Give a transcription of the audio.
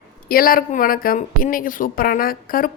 எல்லாருக்கும் வணக்கம். இன்றைக்கி சூப்பரான கருப்பு